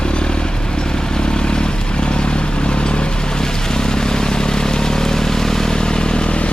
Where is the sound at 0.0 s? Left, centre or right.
Left.